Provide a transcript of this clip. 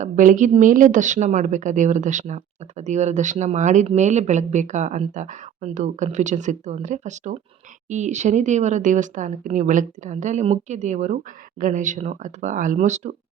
ಬೆಳಗಿದ ಮೇಲೆ ದರ್ಶನ ಮಾಡಬೇಕಾ ದೇವರ ದರ್ಶನ, ಅಥವಾ ದೇವರ ದರ್ಶನ ಮಾಡಿದ ಮೇಲೆ ಬೆಳಗಬೇಕಾ ಅಂತ ಒಂದು ಕನ್ಫ್ಯೂಷನ್ಸ್ ಇತ್ತು ಅಂದರೆ, ಫಸ್ಟು ಈ ಶನಿದೇವರ ದೇವಸ್ಥಾನಕ್ಕೆ ನೀವು ಬೆಳಗ್ತೀರಾ ಅಂದರೆ ಅಲ್ಲಿ ಮುಖ್ಯ ದೇವರು ಗಣೇಶನು ಅಥವಾ ಆಲ್ಮೋಸ್ಟು.